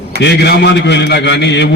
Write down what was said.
ఏ గ్రామానికి వెళ్ళినా కానీ ఏ